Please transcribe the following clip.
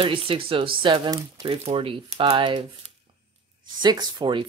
3607, 345, 645.